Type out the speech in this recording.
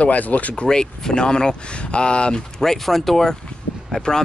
Otherwise, it looks great, phenomenal. Right front door, I promise.